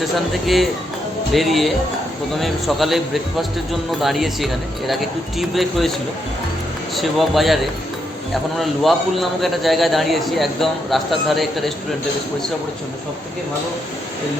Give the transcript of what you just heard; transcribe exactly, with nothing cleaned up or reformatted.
Station থেকে বেরিয়ে প্রথমে সকালে ব্রেকফাস্টের জন্য দাঁড়িয়েছি এখানে। এর আগে একটু টি ব্রেক হয়েছিল সেবক বাজারে। এখন আমরা লোয়াপুল নামক একটা জায়গায় দাঁড়িয়েছি, একদম রাস্তার ধারে একটা রেস্টুরেন্টে, বেশ পরিষ্কার পরিচ্ছন্ন। সব থেকে ভালো। এই।